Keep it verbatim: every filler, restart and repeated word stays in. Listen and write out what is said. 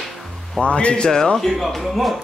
와, 진짜요? 기회가 그러면.